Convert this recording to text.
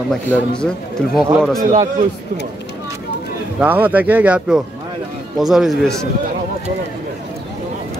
Amakilarimizni telefon qila olasizlar. Rahmat aka, gap yo'q. Bozoringiz bersin.